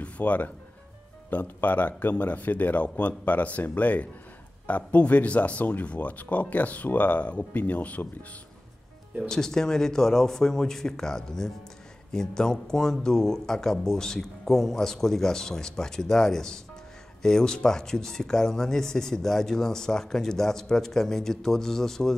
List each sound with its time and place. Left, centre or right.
0.0 s music: left
1.3 s speech: left
9.3 s speech: centre